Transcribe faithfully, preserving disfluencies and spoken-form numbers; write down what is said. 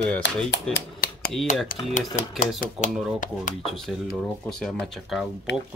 De aceite. Y aquí está el queso con loroco, bichos. El loroco se ha machacado un poco.